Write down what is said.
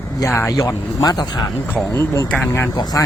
อย่าหย่อนมาตรฐานของวงการงานก่อสร้าง